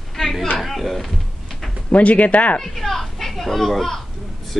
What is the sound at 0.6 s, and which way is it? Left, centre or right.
Speech, centre.